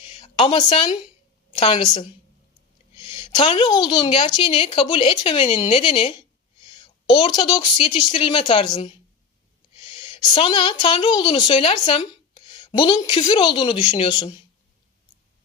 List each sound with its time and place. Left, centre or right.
0.1 s a woman's voice: centre